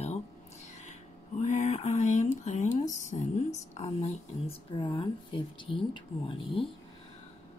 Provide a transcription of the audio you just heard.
Where I am playing The Sims on my Inspiron 1520.